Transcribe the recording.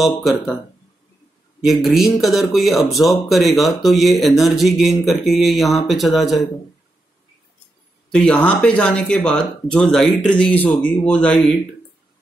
करता है। ये ग्रीन कलर को ये अब्जॉर्ब करेगा तो ये एनर्जी गेन करके ये यहां पे चला जाएगा। तो यहां पे जाने के बाद जो लाइट रिलीज होगी वो लाइट।